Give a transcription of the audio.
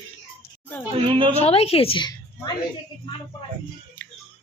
সবাই খেয়েছে।